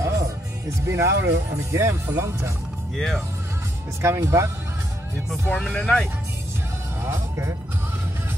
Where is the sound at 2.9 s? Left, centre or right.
Centre.